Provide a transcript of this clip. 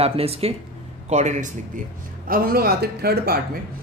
आपने इसके कोऑर्डिनेट्स लिख दिए। अब हम लोग आते हैं थर्ड पार्ट में।